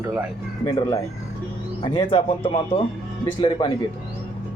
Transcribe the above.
आहे. मिनरल आहे. आणि हेच आपण तो म्हणतो बिसलेरी पाणी पितो.